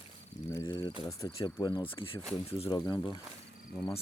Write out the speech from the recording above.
Mam nadzieję, że teraz te ciepłe nocki się w końcu zrobią, bo ma.